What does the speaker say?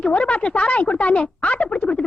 ஒரு பாட்டில் சாராயம் கொடுத்தான்னு ஆட்டை புடிச்சு கொடுத்துட்டு.